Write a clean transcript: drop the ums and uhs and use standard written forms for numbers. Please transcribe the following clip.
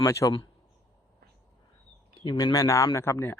มาชม นี่เป็นแม่น้ำนะครับเนี่ย